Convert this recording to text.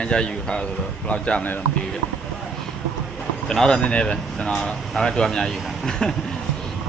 ကြယူထားဆိုတော့ဘယ်လောက်ကြာမလဲတော့မသိဘူးဗျ။ကျွန်တော်တော့နည်းနည်းပဲကျွန်တော်ဒါပေမဲ့သူကအများကြီးယူထား။